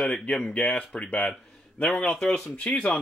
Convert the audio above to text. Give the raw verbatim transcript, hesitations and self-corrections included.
It give them gas pretty bad. Then we're gonna throw some cheese on.